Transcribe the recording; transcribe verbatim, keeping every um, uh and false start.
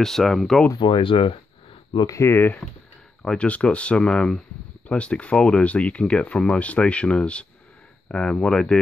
This um, gold visor look here, I just got some um, plastic folders that you can get from most stationers, and what I did